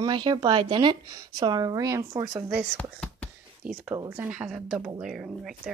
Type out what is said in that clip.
Right here, but I didn't, so I reinforced this with these pillows, and it has a double layering right there.